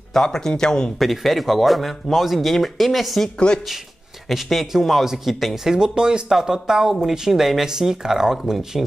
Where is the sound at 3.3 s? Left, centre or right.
Left.